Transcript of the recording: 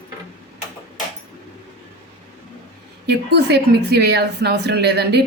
ఎక్కువసేపు మిక్సీ వేయాల్సిన అవసరం లేదండి.